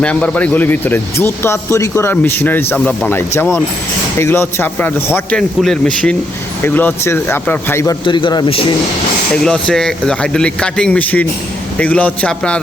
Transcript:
Member বাড়ি গলির ভিতরে জুতা তৈরি করার মেশিনারিজ আমরা বানাই। যেমন এগুলো হচ্ছে আপনার হট অ্যান্ড কুলের মেশিন, এগুলো হচ্ছে আপনার ফাইবার তৈরি করার মেশিন, এগুলো হচ্ছে hydraulic cutting machine, এগুলো হচ্ছে আপনার।